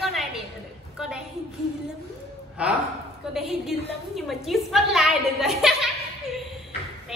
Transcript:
Con này đẹp là được. Con đây hay ghi lắm. Hả? Con đây hay ghi lắm nhưng mà chiếu spotlight được rồi.